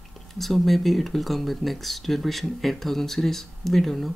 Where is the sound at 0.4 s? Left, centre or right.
Centre.